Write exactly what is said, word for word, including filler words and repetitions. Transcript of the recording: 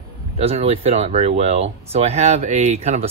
Doesn't really fit on it very well. So I have a kind of a